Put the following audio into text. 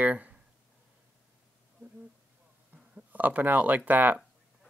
Up and out like that.